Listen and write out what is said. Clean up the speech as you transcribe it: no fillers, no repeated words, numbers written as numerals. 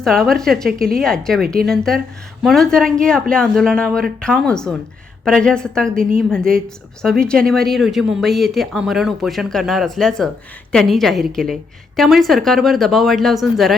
स्थळावर चर्चा केली. आजच्या भेटीनंतर मनोज जरांगे आपल्या आंदोलनावर ठाम असून प्रजासत्ताक दिनी म्हणजेच 26 जानेवारी रोजी मुंबई येथे आमरण उपोषण करणार असल्याचं त्यांनी जाहीर केले. त्यामुळे सरकारवर दबाव वाढला असून.